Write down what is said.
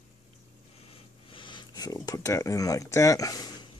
So put that in like that.